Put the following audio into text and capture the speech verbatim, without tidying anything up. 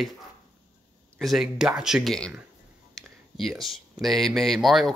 Is a gacha game. Yes, they made Mario